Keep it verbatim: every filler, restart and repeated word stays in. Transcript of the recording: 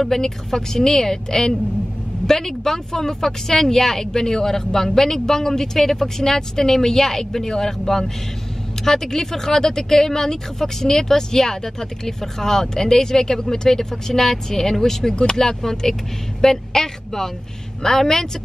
Ben ik gevaccineerd. En ben ik bang voor mijn vaccin? Ja, ik ben heel erg bang. Ben ik bang om die tweede vaccinatie te nemen? Ja, ik ben heel erg bang. Had ik liever gehad dat ik helemaal niet gevaccineerd was? Ja, dat had ik liever gehad. En deze week heb ik mijn tweede vaccinatie. En wish me good luck, want ik ben echt bang. Maar mensen